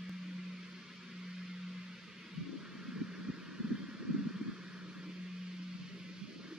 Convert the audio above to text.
(no speech)